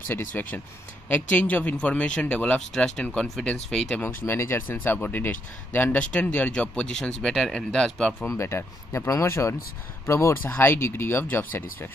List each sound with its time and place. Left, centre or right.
0.1 s speech: left
2.7 s speech: centre
4.0 s speech: left
7.2 s speech: centre
8.3 s speech: left
10.4 s speech: left